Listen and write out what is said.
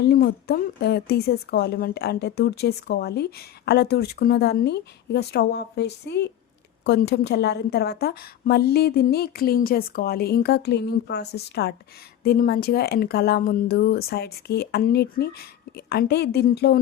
మొత్తం తీసేసుకోవాలి, అంటే తుడిచేసుకోవాలి. అలా తుడుచుకున్న దాన్ని ఇక స్టవ్ ఆఫ్ వేసి కొంచెం చల్లారిన తర్వాత మళ్ళీ దీన్ని క్లీన్ చేసుకోవాలి. ఇంకా cleaning process start. దీన్ని మంచిగా వెనకాల ముందు సైడ్స్కి అన్నిటినీ, అంటే దీంట్లో.